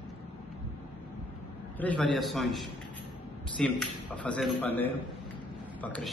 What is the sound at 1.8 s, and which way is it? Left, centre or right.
A man's voice, centre.